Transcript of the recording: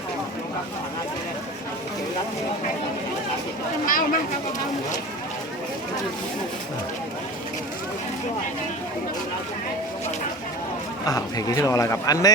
โอเค กินที่เราอะไรครับ อันแน่